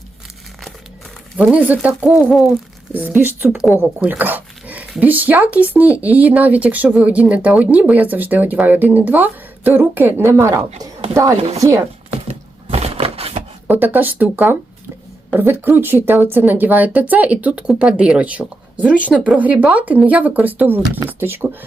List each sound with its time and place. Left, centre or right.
1.4 s speech: centre
2.9 s speech: right
3.5 s speech: centre
3.8 s speech: centre
10.8 s speech: right
13.7 s speech: right